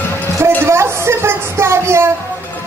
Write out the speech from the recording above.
Пред вас се представя.